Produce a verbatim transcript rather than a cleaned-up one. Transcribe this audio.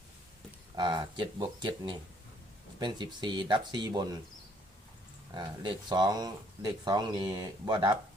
อ่าเจ็ดบวกเจ็ดนี่ เป็นสิบสี่ดับสี่บน อ่าเลขสองเลขสองนี่บ่ดับ